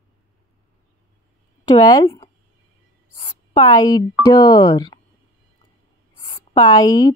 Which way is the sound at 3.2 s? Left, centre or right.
Centre.